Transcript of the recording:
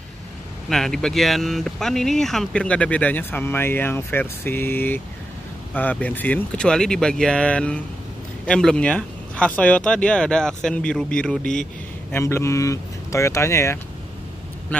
Nah, di bagian depan ini hampir nggak ada bedanya sama yang versi bensin, kecuali di bagian emblemnya. Khas Toyota dia ada aksen biru-biru di emblem Toyotanya ya. Nah,